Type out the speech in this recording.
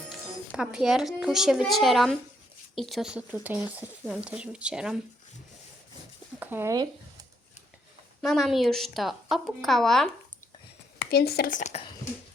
Papier, tu się wycieram. I to, co tutaj nasypiłam, też wycieram. Okej. Mama mi już to opukała. Więc teraz tak.